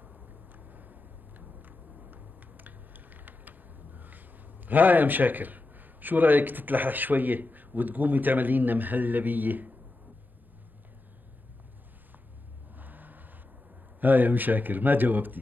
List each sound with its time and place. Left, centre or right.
0.7 s vehicle: right
1.4 s a sound: right
4.6 s speech: right
12.7 s vehicle: right
14.0 s speech: right